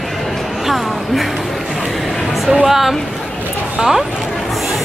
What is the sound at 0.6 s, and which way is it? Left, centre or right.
Music, centre.